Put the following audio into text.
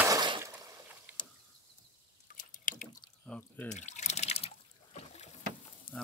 Okay.